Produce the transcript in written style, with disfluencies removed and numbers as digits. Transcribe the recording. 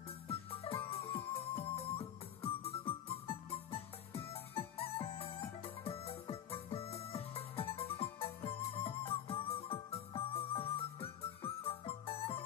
(no speech)